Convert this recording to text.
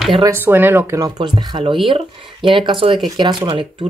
te resuene, lo que no, pues déjalo ir. Y en el caso de que quieras una lectura